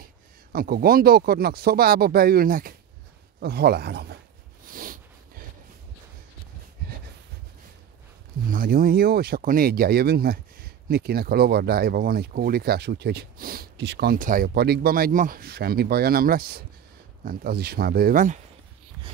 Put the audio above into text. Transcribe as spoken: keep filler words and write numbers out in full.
Amikor gondolkodnak, szobába beülnek, a halálom. Nagyon jó, és akkor néggyel jövünk, mert Nikinek a lovardájában van egy kólikás, úgyhogy kis kancája padikba megy ma, semmi baja nem lesz, mert az is már bőven.